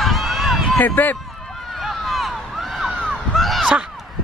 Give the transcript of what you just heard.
Hey, babe. Sa.